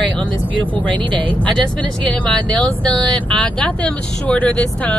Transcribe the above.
On this beautiful rainy day. I just finished getting my nails done. I got them shorter this time.